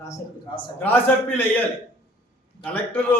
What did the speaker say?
Cross appeal వేయాలి. Collector.